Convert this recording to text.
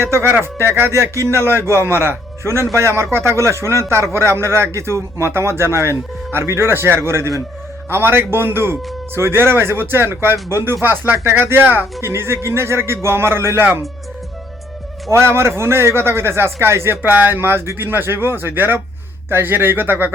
এত খারাপ, টাকা দিয়া কিন্না লয় গোয়া মারা। শুনেন ভাই, আমার কথাগুলো শুনেন, তারপরে আপনারা কিছু মতামত জানাবেন আর ভিডিওটা শেয়ার করে দিবেন। আমার এক বন্ধু সৌদি আরব আছে, বুঝছেন? কয় বন্ধু 5 লাখ টাকা দিয়া কি নিজে কিনে সেটা কি গোয়া মারা লইলাম। ওই আমার ফোনে এই কথা কইতেছে, আজকে আইসে প্রায় মাস 2-3 মাস হইব সৌদি আরব, তাই সে এই কথা কয়।